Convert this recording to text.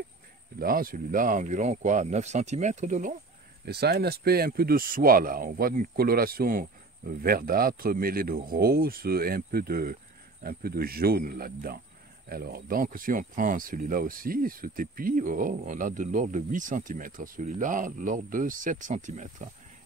Là, celui-là, environ quoi, 9 cm de long. Et ça a un aspect un peu de soie, là. On voit une coloration verdâtre mêlée de rose et un peu de jaune là-dedans. Alors, donc, si on prend celui-là aussi, ce épi, oh, on a de l'ordre de 8 cm. Celui-là, l'ordre de 7 cm.